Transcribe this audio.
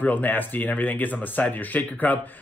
Real nasty and everything gets on the side of your shaker cup.